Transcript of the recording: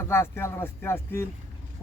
असतील, रस्ते असतील.